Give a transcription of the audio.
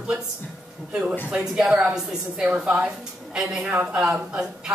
Triplets who have played together obviously since they were 5, and they have a